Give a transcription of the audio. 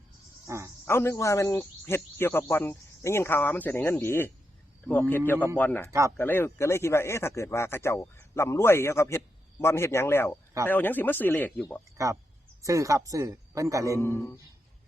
เอานึกว่ามันเฮ็ดเกี่ยวกับบอลได้ยินข่าวว่ามันสิได้เงินดี พวกเฮ็ดเกี่ยวกับบอลน่ะ ครับ ก็เลยคิดว่าเอ๊ะถ้าเกิดว่าเขาเจ้าร่ำรวยเกี่ยวกับเฮ็ดบอลเฮ็ดหยังแล้ว ครับ แต่เอาหยังสิมาซื้อเลขอยู่บ่ ครับ ซื้อครับซื้อเพิ่นก็เล่น